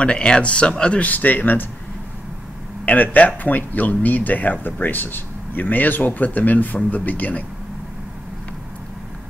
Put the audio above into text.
To add some other statement, and at that point you'll need to have the braces. You may as well put them in from the beginning.